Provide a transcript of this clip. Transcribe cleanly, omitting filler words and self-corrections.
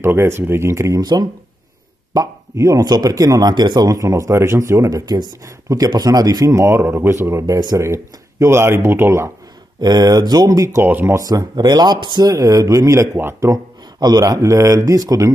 Progressive dei King Crimson. Ma io non so perché non ha interessato nessuno sta recensione, perché tutti appassionati di film horror, questo dovrebbe essere. Io ve la ributto là. Zombie Cosmos, Relapse 2004. Allora, il disco.